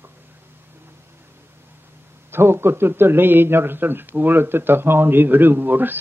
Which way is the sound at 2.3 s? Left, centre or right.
Right.